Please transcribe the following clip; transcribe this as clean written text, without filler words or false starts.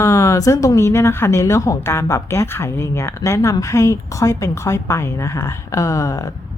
ซึ่งตรงนี้เนี่ยนะคะในเรื่องของการแบบแก้ไขอะไรเงี้ยแนะนำให้ค่อยเป็นค่อยไปนะคะ